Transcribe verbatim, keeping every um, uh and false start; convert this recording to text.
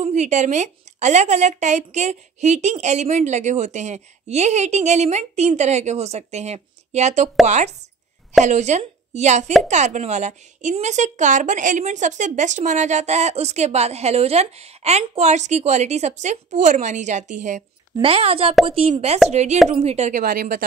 Room heater में अलग अलग टाइप के हीटिंग एलिमेंट लगे होते हैं। ये हीटिंग एलिमेंट तीन तरह के हो सकते हैं, या तो क्वार्ट्ज, हेलोजन या फिर कार्बन वाला। इनमें से कार्बन एलिमेंट सबसे बेस्ट माना जाता है, उसके बाद halogen and quartz की क्वालिटी सबसे पुअर मानी जाती है। मैं आज आपको तीन best radiant room heater के बारे में बता।